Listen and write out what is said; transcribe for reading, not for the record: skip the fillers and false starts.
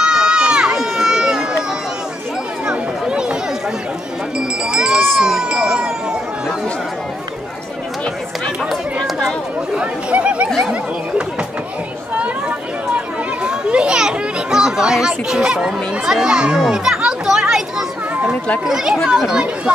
Nee, Rudy, Daar is baie Citrusdal mense. Het hy al daai uitgespoel? Hulle het lekker groot geraak.